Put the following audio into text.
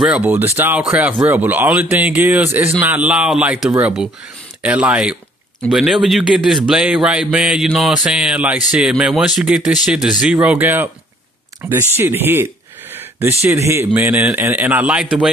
Rebel, the Stylecraft Rebel. The only thing is, it's not loud like the Rebel. And like, whenever you get this blade right, man, you know what I'm saying? Like, shit, man, once you get this shit to zero gap, the shit hit. The shit hit, man. And I like the way